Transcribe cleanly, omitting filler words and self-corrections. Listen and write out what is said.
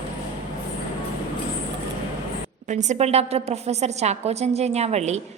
Principal doctor professor Chackochan Chenjavally.